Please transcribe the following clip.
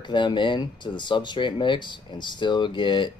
Them in to the substrate mix and still get